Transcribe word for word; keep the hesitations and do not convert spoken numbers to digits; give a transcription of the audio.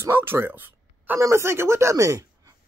Smoke trails. I remember thinking, what that mean?